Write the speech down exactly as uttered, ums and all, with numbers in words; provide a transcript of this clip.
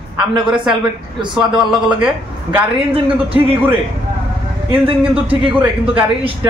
আপনি করে সেলফে ছোঁয়া দেওয়ার লগে লগে গাড়ির ইঞ্জিন কিন্তু ঠিকই ঘুরে, ইঞ্জিন কিন্তু ঠিকই ঘুরে, কিন্তু গাড়ি স্টার্ট।